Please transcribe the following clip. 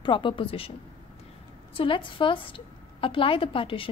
proper position. So let's first apply the partition.